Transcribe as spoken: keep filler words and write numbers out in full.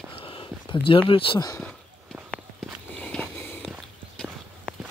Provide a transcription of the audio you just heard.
Поддерживается.